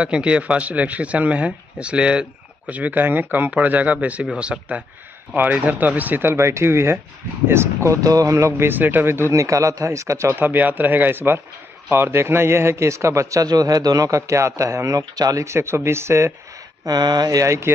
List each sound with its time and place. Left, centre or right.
0.0 s speech: centre
2.7 s speech: right
6.3 s a man's voice: right
8.5 s speech: right
9.3 s a man's voice: right
10.4 s a man's voice: right
15.4 s speech: right
16.8 s speech: right
17.5 s speech: right